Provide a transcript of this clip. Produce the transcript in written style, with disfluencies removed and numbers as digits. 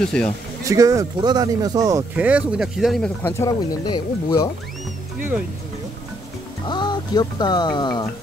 주세요. 지금 돌아다니면서 계속 그냥 기다리면서 관찰하고 있는데, 오, 뭐야? 얘가 있는데요? 아, 귀엽다.